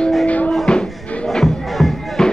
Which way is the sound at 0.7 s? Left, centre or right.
Centre.